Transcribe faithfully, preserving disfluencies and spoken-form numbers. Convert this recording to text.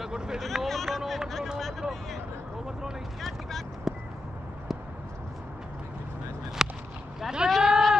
Good fielding, overthrow, overthrow, overthrow, overthrow नहीं।